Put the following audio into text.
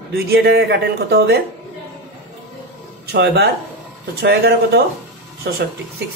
2 দিয়ে এটাকে কাটেন কত হবে? 6 বার। তো 6 11 কত? 66। 6।